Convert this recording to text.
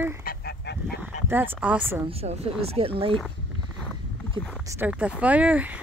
That's awesome. So if it was getting late, you could start the fire.